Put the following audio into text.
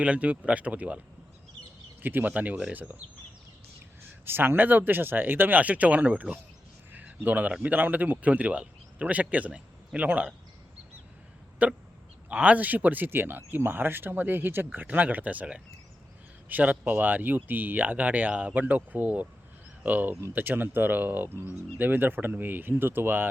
आणि तुम्ही राष्ट्रपती व्हाल, किती मतांनी वगैरे सगळं. सांगण्याचा उद्देश असा आहे, एकदा मी अशोक चव्हाणांना भेटलो 2008. मी त्यांना म्हटलं, तुम्ही मुख्यमंत्री व्हाल. तेवढं शक्यच नाही. मी होणार. तर आज अशी परिस्थिती आहे ना की महाराष्ट्रामध्ये ही ज्या घटना घडत आहे सगळ्या, शरद पवार, युती, आघाड्या, बंडखोर, त्याच्यानंतर देवेंद्र फडणवीस, हिंदुत्ववाद.